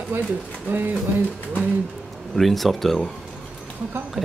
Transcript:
Why? Rinse off the How come?